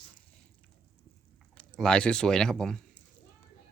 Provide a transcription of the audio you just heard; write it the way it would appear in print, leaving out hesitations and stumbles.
ลายสวยๆนะครับผม